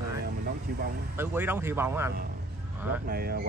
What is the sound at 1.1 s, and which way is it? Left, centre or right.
Speech, centre.